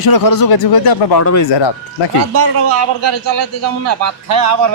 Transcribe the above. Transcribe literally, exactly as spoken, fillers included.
খরচ জোগাইতে জোগাইতে আপনার বারোটা বেজে যায় রাত নাকি? রাত বারোটা, আবার গাড়ি চালাইতে যাবো না, ভাত খায় আবার।